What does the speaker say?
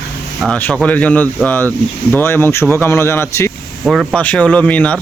সকলের জন্য দোয়া এবং শুভকামনা জানাচ্ছি। ওর পাশে হলো মিনার।